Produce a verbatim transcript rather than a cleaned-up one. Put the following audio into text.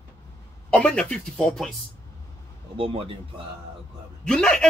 Ɔmo nya fifty four points. Ɔbɔ mmɔden paa, Kwame. Unai.